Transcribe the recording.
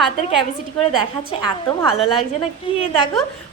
হাতের ক্যাপাসিটি করে দেখাচ্ছে, এত ভালো লাগছে না কি দেখো।